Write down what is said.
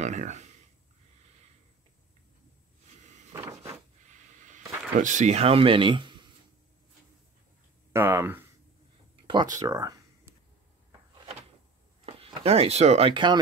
On here. Let's see how many plots there are. All right, so I counted.